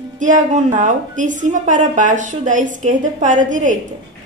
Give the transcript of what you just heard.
Diagonal de cima para baixo, da esquerda para a direita.